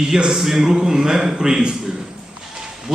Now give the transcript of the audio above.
Є за своїм рухом не українською.